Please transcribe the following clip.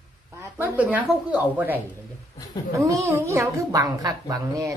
มันเป็นหยังเขาคือเอาบ่ได้ มันมีอีหยังคือบังคักบังแน่